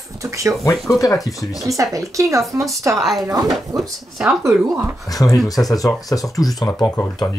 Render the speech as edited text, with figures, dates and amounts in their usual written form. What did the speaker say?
Tokyo. Oui, coopératif celui-ci. Qui s'appelle King of Monster Island. Oups, c'est un peu lourd. Hein. Oui, donc ça sort tout juste, on n'a pas encore eu le temps.